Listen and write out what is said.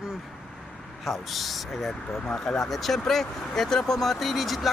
House. Ayan po mga kalaki. At syempre, ito na po mga 3-digit.